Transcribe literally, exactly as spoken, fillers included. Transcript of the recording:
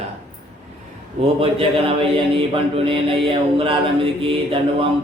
ఓ బొజ్జ గణవయ్య నీ బంటు నేనయ్య ఉంగరాల మీదికి దండువం.